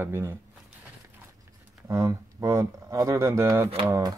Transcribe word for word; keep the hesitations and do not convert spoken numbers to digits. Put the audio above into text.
Mini. Um, but other than that, uh,